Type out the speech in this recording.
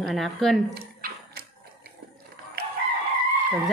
Anakan.